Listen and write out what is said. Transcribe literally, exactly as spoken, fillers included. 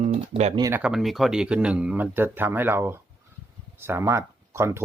แบบนี้นะครับ มันมีข้อดีคือหนึ่งมันจะทำให้เรา สามารถ control